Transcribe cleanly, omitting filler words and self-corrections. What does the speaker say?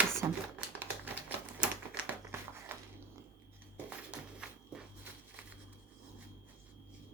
Кесем.